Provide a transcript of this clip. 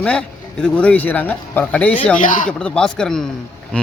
இதுக்கு உதவி செய்கிறாங்க. அப்புறம் கடைசியாக வந்து முடிக்கப்பட்டது பாஸ்கரன்.